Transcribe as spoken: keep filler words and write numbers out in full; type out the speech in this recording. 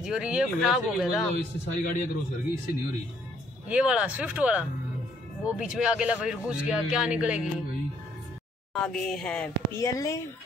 और ये खराब हो गया था। मतलब इससे सारी गाड़ियां क्रॉस कर गई, इससे नहीं हो रही। ये वाला स्विफ्ट वाला वो बीच में आगे फिर घुस गया, क्या निकलेगी। आगे है P L A.